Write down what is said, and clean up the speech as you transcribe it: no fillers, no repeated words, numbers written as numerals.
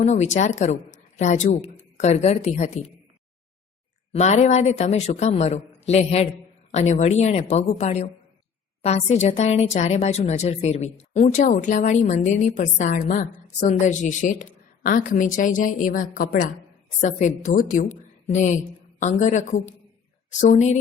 વિચાર કરો, રાજુ કરગરતી હતી. મારે વાદે તમે શું કામ મરો? લે હેડ. અને વળી એણે પગ ઉપાડ્યો. પાસે જતા એણે ચારે બાજુ નજર ફેરવી. ઊંચા ઓટલાવાળી મંદિરની પરસાળમાં સુંદરજી શેઠ, આંખ મીચાઈ જાય એવા કપડાં, સફેદ ધોતિયું ને અંગરખું, સોનેરી.